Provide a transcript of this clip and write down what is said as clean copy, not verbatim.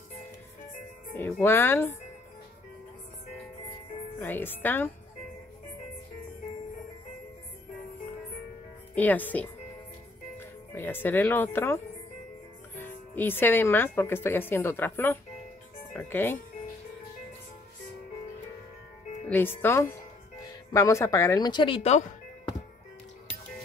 Igual. Ahí está. Y así. Voy a hacer el otro. Hice de más porque estoy haciendo otra flor. Ok. Listo. Vamos a apagar el mecherito.